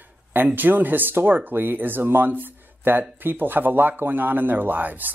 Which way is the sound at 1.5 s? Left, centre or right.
Right.